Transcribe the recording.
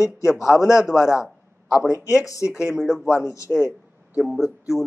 નિત્ય ભાવના દ્વારા આપણે એક શીખ એ મેળવવાની છે કે મૃત્યુ.